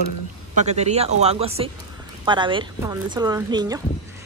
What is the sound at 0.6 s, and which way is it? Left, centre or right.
A woman's voice, right.